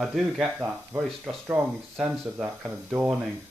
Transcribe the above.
I do get that very strong sense of that kind of dawning.